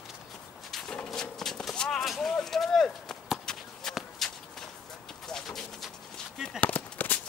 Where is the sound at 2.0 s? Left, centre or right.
Centre.